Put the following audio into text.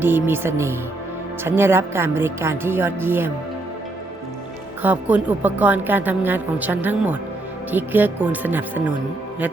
ดีมีเสน่ห์ ฉันได้รับการบริการที่ยอดเยี่ยม ขอบคุณอุปกรณ์การทำงานของฉันทั้งหมดที่เกื้อกูลสนับสนุนและ